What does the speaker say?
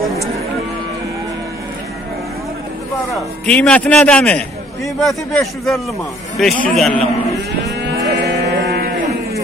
Qiyməti nədəmi? Qiyməti 550 manat. 550 manat.